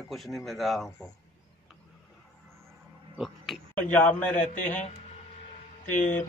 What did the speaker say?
कुछ नहीं मिल रहा हमको। ओके। पंजाब में रहते हैं। ते।